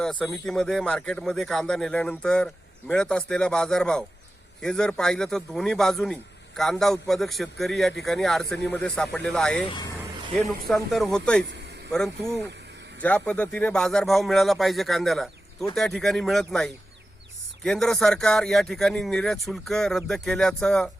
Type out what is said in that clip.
समितीमध्ये मार्केटमध्ये कांदा नेल्यानंतर मिळत असलेला बाजारभाव हे जर पाहिलं तर दोन्ही बाजूनी कांदा उत्पादक शेतकरी या ठिकाणी अडचणीमध्ये सापडलेला आहे. हे नुकसान तर होतंच, परंतु ज्या पद्धतीने बाजारभाव मिळाला पाहिजे कांद्याला तो त्या ठिकाणी मिळत नाही. केंद्र सरकार या ठिकाणी निर्यात शुल्क रद्द केल्याचं.